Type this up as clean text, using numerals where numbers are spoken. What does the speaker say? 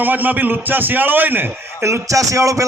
સમાજમાં બી લુચ્ચા શિયાળો હોય ને, એ લુચ્ચા શિયાળો પેલા.